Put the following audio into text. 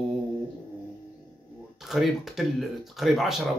وتقريب قتل تقريب 10.